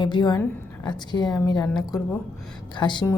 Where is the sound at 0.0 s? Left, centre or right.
Centre.